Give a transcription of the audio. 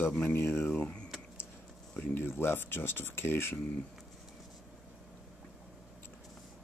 Submenu, we can do left justification.